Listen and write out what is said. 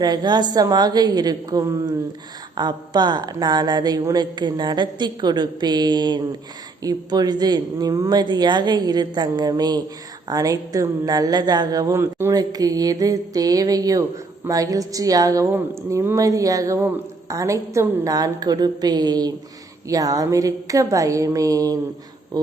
பிரகாசமாக இருக்கும். அப்பா, நான் அதை உனக்கு நடத்தி கொடுப்பேன். இப்பொழுது நிம்மதியாக இரு தங்கமே. அனைத்தும் நல்லதாகவும் உனக்கு எது தேவையோ மகிழ்ச்சியாகவும் நிம்மதியாகவும் அனைத்தும் நான் கொடுப்பேன். யாமிருக்க பயமேன்.